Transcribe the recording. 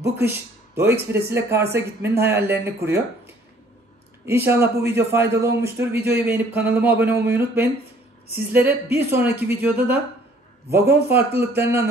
Bu kış Doğu Ekspres ile Kars'a gitmenin hayallerini kuruyor. İnşallah bu video faydalı olmuştur. Videoyu beğenip kanalıma abone olmayı unutmayın. Sizlere bir sonraki videoda da vagon farklılıklarını anlatacağım.